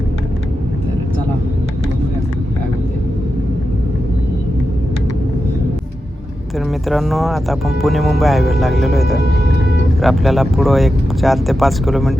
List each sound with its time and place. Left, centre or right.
6.8 s speech: centre